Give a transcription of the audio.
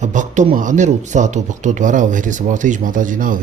ભક્તોમાં અનેરો ઉત્સાહ હતો. ભક્તો દ્વારા વહેલી સવારથી જ માતાજીના